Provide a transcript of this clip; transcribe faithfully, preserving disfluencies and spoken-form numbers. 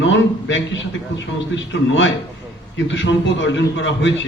নন ব্যাংকের সাথে খুব সংশ্লিষ্ট নয়, কিন্তু সম্পদ অর্জন করা হয়েছে।